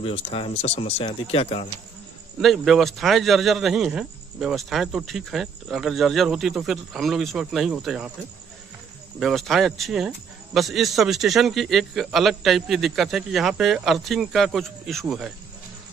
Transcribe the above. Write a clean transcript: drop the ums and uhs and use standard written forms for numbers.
व्यवस्था हमेशा समस्या आती है, क्या कारण है? नहीं, व्यवस्थाएं जर्जर नहीं हैं, व्यवस्थाएं तो ठीक हैं। अगर जर्जर होती तो फिर हम लोग इस वक्त नहीं होते यहाँ पे। व्यवस्थाएं अच्छी हैं, बस इस सब स्टेशन की एक अलग टाइप की दिक्कत है कि यहाँ पे अर्थिंग का कुछ इशू है।